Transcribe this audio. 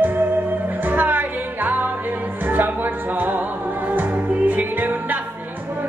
Hiding out in someone's arms, she knew nothing.